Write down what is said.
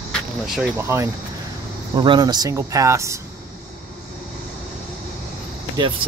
I'm going to show you behind. We're running a single pass diff.